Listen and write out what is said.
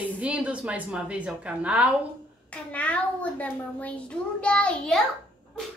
Bem-vindos mais uma vez ao canal. Canal da Mamãe Júlia e eu.